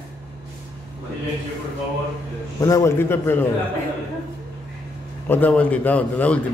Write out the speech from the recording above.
Silencio, por favor. Una vueltita, pero... Otra vueltita, otra, la última.